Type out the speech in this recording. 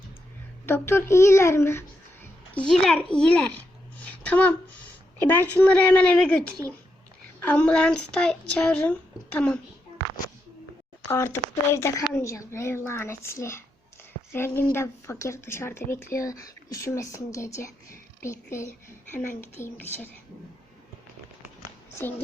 Doktor, iyiler mi? İyiler, iyiler. Tamam. Ben şunları hemen eve götüreyim. Ambulansı da çağırın. Tamam. Artık bu evde kalmayacağız. Bu ev lanetli. Zengin de fakir dışarıda bekliyor. Üşümesin gece. Bekleyin. Hemen gideyim dışarı. Zengin.